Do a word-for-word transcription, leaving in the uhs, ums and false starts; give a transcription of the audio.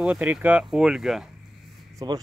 Вот река Ольга.